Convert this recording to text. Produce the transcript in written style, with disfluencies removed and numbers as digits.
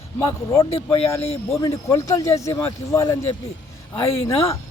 మాకు రోడ్డు పోయాలి, భూమిని కొలతలు చేసి మాకు ఇవ్వాలని చెప్పి. అయినా.